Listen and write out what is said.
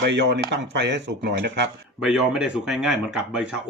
ใบยอนี่ตั้งไฟให้สุกหน่อยนะครับ ใบยอไม่ได้สุกง่ายๆเหมือนกับใบชะ